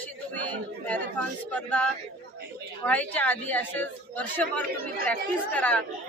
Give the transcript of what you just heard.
तुम्ही मॅरेथॉन स्पर्धा व्हायच्या आधी असेच वर्षभर तुम्ही प्रॅक्टिस करा.